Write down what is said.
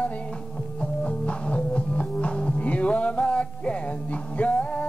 You are my candy girl.